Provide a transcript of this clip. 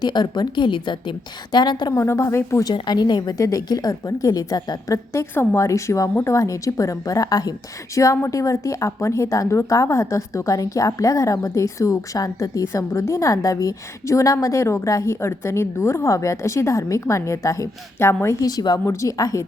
ती अर्पण केली जाते. त्यानंतर मनोभावे पूजन आणि नैवेद्य देखील अर्पण केले जातात. प्रत्येक सोमवारी शिवामूठ वाहण्याची परंपरा आहे. शिवामुठीवरती आपण हे तांदूळ का वाहत असतो? कारण की आपल्या घरामध्ये सुख, शांतती, समृद्धी नांदावी, जीवनामध्ये रोगराई, अडचणी दूर व्हाव्यात अशी धार्मिक मान्यता आहे. त्यामुळे ही शिवामूठ जी आहे.